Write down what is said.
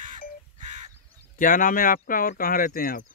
क्या नाम है आपका और कहाँ रहते हैं आप?